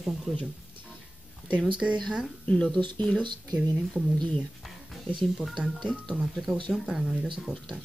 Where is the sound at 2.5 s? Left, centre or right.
Left.